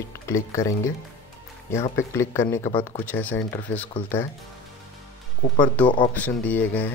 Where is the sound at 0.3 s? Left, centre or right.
Centre.